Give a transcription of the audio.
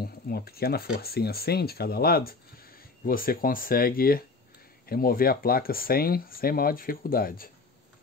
Uma pequena forcinha assim de cada lado, você consegue remover a placa sem maior dificuldade.